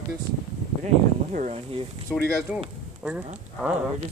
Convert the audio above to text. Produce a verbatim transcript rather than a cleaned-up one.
This. We don't even live around here. So what are you guys doing? Huh? Oh, we're just.